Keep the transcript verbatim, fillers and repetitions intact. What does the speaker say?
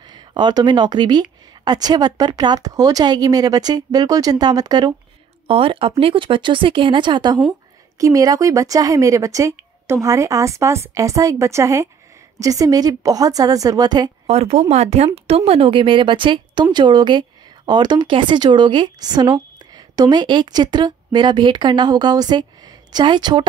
और तुम्हें नौकरी भी अच्छे वक्त पर प्राप्त हो जाएगी मेरे बच्चे, बिल्कुल चिंता मत करो। और अपने कुछ बच्चों से कहना चाहता हूँ कि मेरा कोई बच्चा है मेरे बच्चे, तुम्हारे आसपास ऐसा एक बच्चा है जिसे मेरी बहुत ज़्यादा ज़रूरत है और वो माध्यम तुम बनोगे मेरे बच्चे, तुम जोड़ोगे। और तुम कैसे जोड़ोगे सुनो, तुम्हें एक चित्र मेरा भेंट करना होगा उसे, चाहे छोटा।